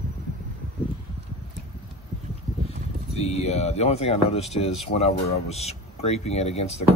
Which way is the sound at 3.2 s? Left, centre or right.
Left.